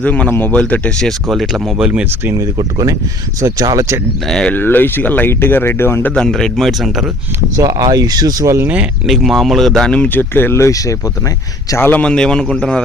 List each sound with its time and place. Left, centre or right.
0.0 s speech: left
1.3 s speech: centre
2.3 s speech: right
3.4 s speech: right
4.5 s speech: left
6.1 s speech: centre
7.5 s speech: right
9.0 s speech: centre
10.1 s speech: left
10.7 s speech: left
11.8 s speech: left
12.0 s speech: centre